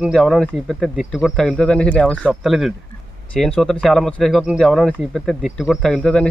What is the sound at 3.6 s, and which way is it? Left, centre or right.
Speech, centre.